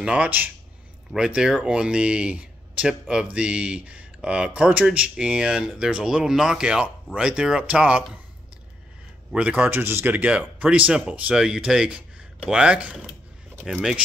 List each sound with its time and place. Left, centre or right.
1.1 s speech: centre
9.3 s speech: centre
9.7 s speech: right
10.1 s speech: right
13.7 s speech: centre